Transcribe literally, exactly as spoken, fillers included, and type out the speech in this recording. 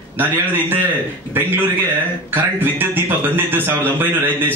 ನಾನು ಹೇಳಿದೆ ಹಿಂದೆ ಬೆಂಗಳೂರಿಗೆ ಕರೆಂಟ್ ವಿದ್ಯುತ್ ದೀಪ ಬಂದಿದ್ದು ಸಾವಿರದ ಒಂಬೈನೂರ ಐದನೇ.